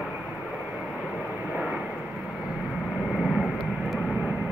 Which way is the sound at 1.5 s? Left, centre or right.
Centre.